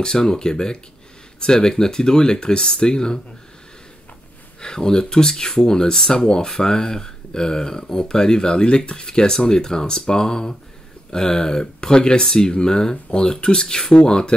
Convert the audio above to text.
Fonctionne au Québec. Tu sais, avec notre hydroélectricité, là, on a tout ce qu'il faut, on a le savoir-faire, on peut aller vers l'électrification des transports progressivement. On a tout ce qu'il faut en termes